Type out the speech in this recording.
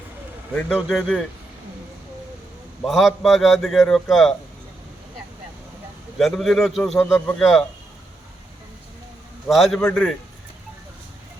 2వ తేదీ మహాత్మా గాంధీ గారి యొక్క జన్మదినోత్సవం సందర్భంగా రాజమండ్రి.